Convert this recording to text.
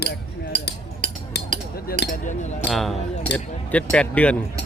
แม่เนี่ย7 เดือน 8 เดือนนี่แหละ 7-8 เดือน